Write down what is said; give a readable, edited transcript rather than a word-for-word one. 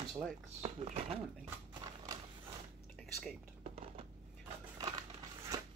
Selects, which apparently escaped.